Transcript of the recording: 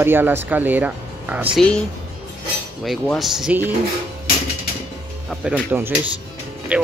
Haría la escalera así, luego así. Ah, pero entonces debo